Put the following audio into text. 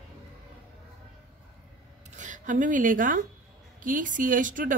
हमें मिलेगा कि CH2।